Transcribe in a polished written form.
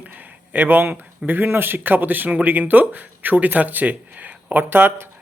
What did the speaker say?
এবং বিভিন্ন শিক্ষা প্রতিষ্ঠানগুলি কিন্তু ছুটি থাকছে। অর্থাৎ।